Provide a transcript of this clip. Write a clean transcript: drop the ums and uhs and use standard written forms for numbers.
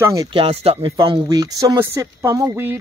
Strong, it can't stop me from weak. So I sip on my weed.